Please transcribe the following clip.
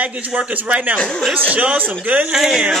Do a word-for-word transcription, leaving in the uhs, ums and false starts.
Baggage workers right now. Ooh, this sure some good ham.